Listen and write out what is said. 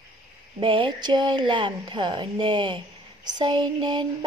Bé chơi làm thợ nề, xây nên.